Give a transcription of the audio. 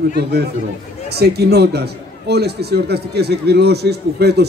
Με το δέντρο, ξεκινώντας όλες τις εορταστικές εκδηλώσεις που φέτος.